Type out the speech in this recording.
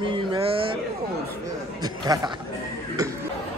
Me, man. Oh, shit.